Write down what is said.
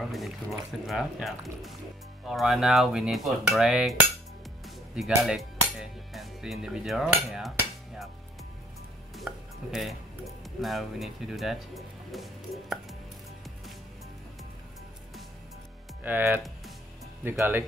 We need to roast it well. Yeah. So right now we need to break the garlic. Okay, you can see in the video here. Yeah. Okay, now we need to do that. Add the garlic.